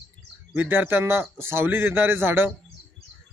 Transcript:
विद्यार्थ्यांना सावली देणारे झाडं.